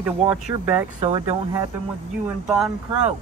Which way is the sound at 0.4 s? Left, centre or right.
Centre.